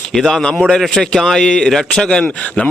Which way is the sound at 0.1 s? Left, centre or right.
Centre.